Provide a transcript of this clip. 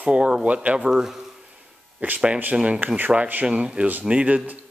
For whatever expansion and contraction is needed.